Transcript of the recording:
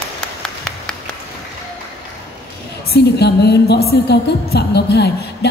Xin được cảm ơn võ sư cao cấp Phạm Ngọc Hải đã.